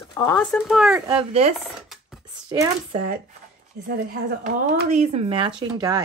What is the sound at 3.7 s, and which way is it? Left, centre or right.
A woman's voice, right.